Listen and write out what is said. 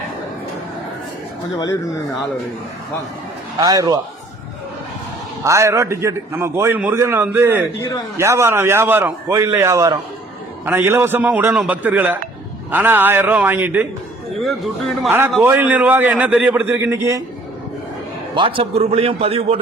கொஞ்சம் வழி விட்டு ஆள் வழி வாங்க. 1000 ரூபா, 1000 ரூபா டிக்கெட். நம்ம கோயில் முருகன் வந்து வியாபாரம், வியாபாரம், கோயில்ல வியாபாரம். ஆனா இலவசமா விடணும் பக்தர்களை. ஆனா 1000 ரூபா வாங்கிட்டு. ஆனா கோயில் நிர்வாகம் என்ன தெரியப்படுத்திருக்கு இன்னைக்கு? வாட்ஸ்அப் குரூப்லயும் பதிவு போட்டு.